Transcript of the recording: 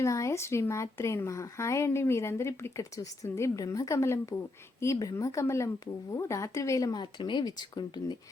శివాయ శ్రీమాత్రే నమః. హాయ్ అండి, మీరందరూ ఇప్పుడు ఇక్కడ చూస్తుంది బ్రహ్మకమలం పువ్వు. ఈ బ్రహ్మకమలం పువ్వు రాత్రి వేళ మాత్రమే విచ్చుకుంటుంది.